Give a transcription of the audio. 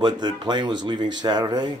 But the plane was leaving Saturday.